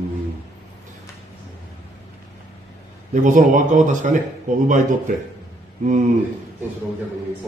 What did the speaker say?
で、こうその輪っかを確かね、こう奪い取って。ケンシロウ逆に。